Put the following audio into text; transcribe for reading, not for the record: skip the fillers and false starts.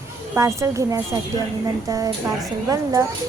Parcel घेण्यासाठी आणि नंतर पार्सल बनलं.